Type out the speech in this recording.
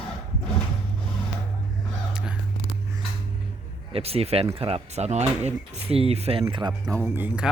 FC แฟนคลับสาวน้อย FC แฟนคลับน้องอุ๋งอิงครับ